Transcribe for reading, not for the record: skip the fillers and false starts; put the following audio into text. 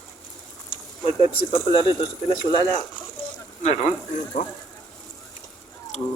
May Pepsi pa pala rito sa Pinas, wala na. Meron. Ito.